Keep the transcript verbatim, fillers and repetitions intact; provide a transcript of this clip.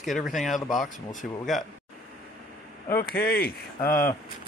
Get everything out of the box and we'll see what we got. Okay, uh,